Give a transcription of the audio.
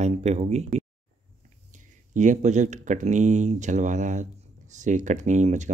Line पे होगी। यह प्रोजेक्ट कटनी झलवारा से कटनी मझगांव।